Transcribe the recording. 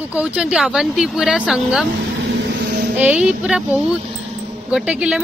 କହୁଛନ୍ତି ଅବନ୍ତୀପୁରା ସଙ୍ଗମ। ଏଇ ପୁରା ବହୁତ 1 କିଲୋମିଟର।